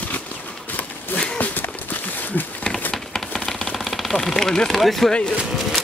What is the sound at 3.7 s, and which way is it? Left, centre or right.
Engine, centre.